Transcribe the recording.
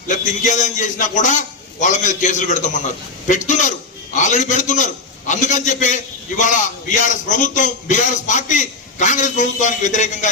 లేకపోతే ఇంకేదైనా చేసినా కూడా వాళ్ళ మీద కేసులు పెడతామన్నారు. పెడుతున్నారు, ఆల్రెడీ పెడుతున్నారు. అందుకని చెప్పి ఇవాళ బీఆర్ఎస్ ప్రభుత్వం, బీఆర్ఎస్ పార్టీ కాంగ్రెస్ ప్రభుత్వానికి వ్యతిరేకంగా.